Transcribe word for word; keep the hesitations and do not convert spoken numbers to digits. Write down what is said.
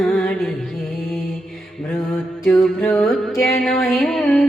ನಾಡಿಗೆ ಮೃತ್ಯು ಭೃತ್ಯನು.